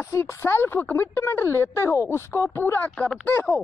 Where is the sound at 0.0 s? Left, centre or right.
Left.